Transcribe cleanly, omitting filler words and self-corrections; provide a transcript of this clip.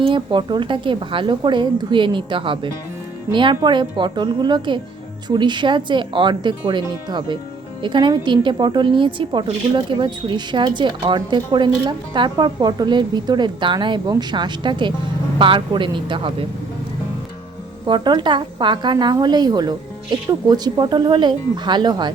নিয়ে পটলটাকে ভালো করে ধুয়ে নিতে হবে। নেওয়ার পরে পটলগুলোকে ছুরির সাহায্যে অর্ধেক করে নিতে হবে। এখানে আমি তিনটে পটল নিয়েছি। পটলগুলোকে এবার ছুরির সাহায্যে অর্ধেক করে নিলাম। তারপর পটলের ভিতরে দানা এবং শাঁসটাকে বার করে নিতে হবে। পটলটা পাকা না হলেই হলো, একটু কচি পটল হলে ভালো হয়।